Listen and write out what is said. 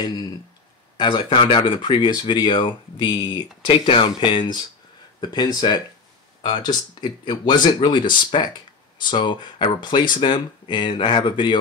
And as I found out in the previous video, the takedown pins, the Pinset, it wasn't really to spec. So I replaced them, and I have a video.